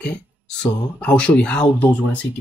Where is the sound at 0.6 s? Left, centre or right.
Centre.